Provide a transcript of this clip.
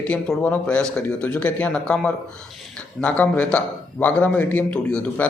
ATM તોડવાનો પ્રયાસ કર્યો હતો. જોકે ત્યાં નાકામ રહેતા વાગરામાં એટીએમ તોડ્યું હતું.